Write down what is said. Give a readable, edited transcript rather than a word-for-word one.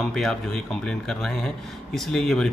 पे आप जो है कंप्लेंट कर रहे हैं, इसलिए ये।